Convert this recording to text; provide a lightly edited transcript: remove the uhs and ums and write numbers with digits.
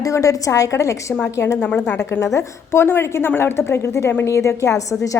അതുകൊണ്ട് ഒരു ചായക്കട ലക്ഷ്യമാക്കിയാണ് നമ്മൾ നടക്കുന്നത്. പോകുന്ന വഴിക്ക് നമ്മൾ അവിടുത്തെ പ്രകൃതി രമണീയതയൊക്കെ ആസ്വദിച്ച്.